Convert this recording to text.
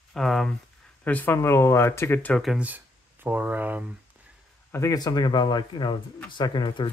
There's fun little ticket tokens for, I think it's something about like, you know, second or third.